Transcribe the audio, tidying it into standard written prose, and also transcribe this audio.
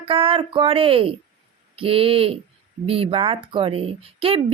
করে, কে বিবাদ করে, কে।